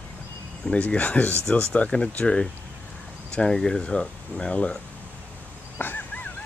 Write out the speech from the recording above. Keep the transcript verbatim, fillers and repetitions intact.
And these guys are still stuck in the tree, trying to get his hook. Now look.